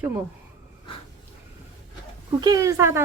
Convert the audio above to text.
뭐. 국회의사당.